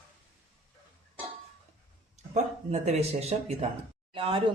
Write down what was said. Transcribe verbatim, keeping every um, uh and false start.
അപ്പോൾ ഇന്നത്തെ വിശേഷം ഇതാണ്. എല്ലാവരും.